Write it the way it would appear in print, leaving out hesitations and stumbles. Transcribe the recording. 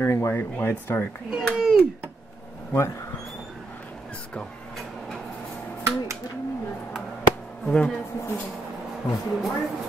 Why it's dark. What? Let's go. Wait, what do you mean? Hello. Can I ask you something? Oh.